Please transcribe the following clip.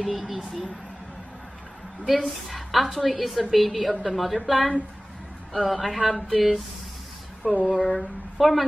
Easy. This actually is a baby of the mother plant. I have this for 4 months.